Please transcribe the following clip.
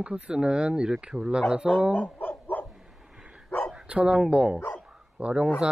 코스는 이렇게 올라가서 천왕봉, 와룡산